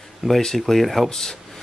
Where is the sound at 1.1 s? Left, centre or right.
Centre.